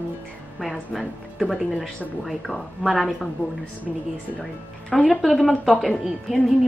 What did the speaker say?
Meet my husband. Dumating na lang siya sa buhay ko. Marami pang bonus binigay si Lord. Ang hirap talaga mag-talk and eat. Hindi.